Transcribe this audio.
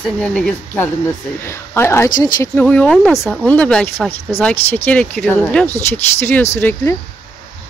Senin yerine gezip geldim deseydi. Ay Ayça'nın çekme huyu olmasa onu da belki fark etmez. Ayki çekerek yürüyor onu, biliyor musun? Çekiştiriyor sürekli.